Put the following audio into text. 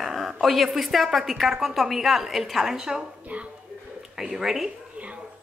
Oye, ¿fuiste a practicar con tu amiga el talent show? Yeah. Are you ready? Yeah.